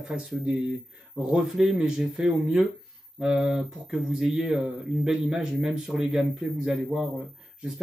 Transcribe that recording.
Fasse des reflets, mais j'ai fait au mieux pour que vous ayez une belle image, et même sur les gameplays, vous allez voir, j'espère.